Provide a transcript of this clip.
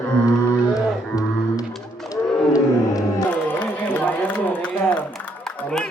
โอ้ยไม่ไหวแล้วลูกนี้